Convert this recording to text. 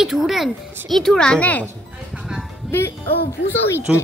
이 돌 안에 보석이 있대.